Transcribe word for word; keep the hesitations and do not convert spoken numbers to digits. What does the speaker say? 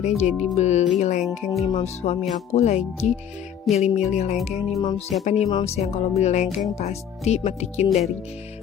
Jadi beli lengkeng nih, Mams. Suami aku lagi milih-milih lengkeng nih, Mams. Siapa nih, Mams, yang kalau beli lengkeng pasti metikin dari